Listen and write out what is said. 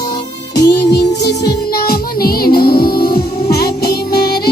దీవించుచున్నాము నేడు. Happy.